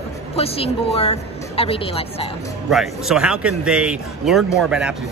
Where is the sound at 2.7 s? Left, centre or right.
Centre.